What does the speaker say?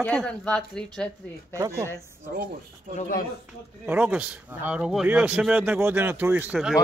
1, 2, 3, 4, 5, 6. Rogoz, 130. Rogoz. Bio sam jedne godine tu isto je bilo.